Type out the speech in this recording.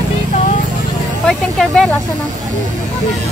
Hoy, Tinkerbell, asa na?